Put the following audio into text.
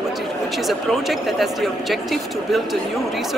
Which is a project that has the objective to build a new research